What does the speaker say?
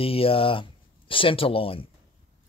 The center line.